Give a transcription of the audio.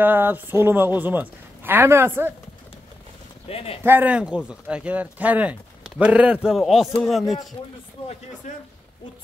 So'lima qo'zi emas. Hammasi tarang qo'ziq, akalar, tarang. Birorta bir osilgan netki. Qo'yni ustiga kelsin.